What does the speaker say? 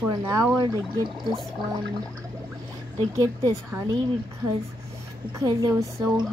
For an hour to get this one, to get this honey, because it was so.